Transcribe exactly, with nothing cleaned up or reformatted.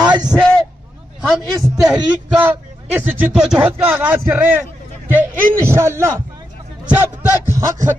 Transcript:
आज से हम इस तहरीक का, इस जिद्दोजहद का आगाज कर रहे हैं कि इंशाअल्लाह जब तक हक।